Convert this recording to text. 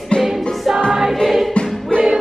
Been decided.